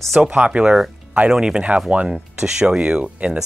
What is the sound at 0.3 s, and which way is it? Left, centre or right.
Speech, right.